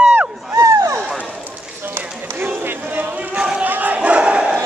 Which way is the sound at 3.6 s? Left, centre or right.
Right.